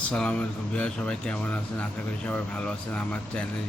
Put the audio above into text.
আসসালামু আলাইকুম ভিউয়ার, সবাই কেমন আছেন? আশা করি সবাই ভালো আছেন। আমার চ্যানেল।